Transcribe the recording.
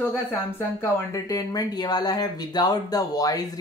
होगा सैमसंग का एंटरटेनमेंट, ये वाला है without the voice.